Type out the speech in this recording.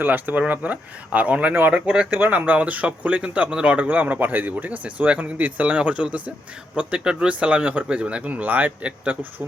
আসতে পারবেন আপনারা। আর অনলাইনে অর্ডার করে রাখতে পারেন, আমরা আমাদের সব খুলে কিন্তু আপনাদের অর্ডারগুলো আমরা পাঠিয়ে দিব, ঠিক আছে? সো এখন কিন্তু ঈদ সালামি অফার চলতেছে, প্রত্যেকটা ড্রেস সালামি অফার পেয়ে যাবেন। একদম লাইট একটা খুব সুন্দর।